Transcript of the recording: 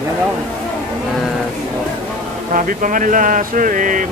Sabi pa nga nila, sir, eh,